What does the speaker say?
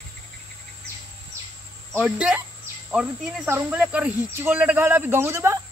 අඩේ අර තියෙන සරුංගලයක් අර හිච්චි කොල්ලට ගහලා අපි ගමුද බං?